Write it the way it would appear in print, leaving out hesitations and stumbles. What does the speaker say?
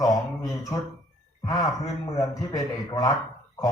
2มีชุดผ้าพื้นเมืองที่เป็นเอกลักษณ์ของ